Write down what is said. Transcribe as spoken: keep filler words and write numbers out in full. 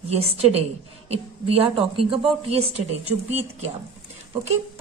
Yesterday. It, we are talking about yesterday, जो बीत गया। Okay.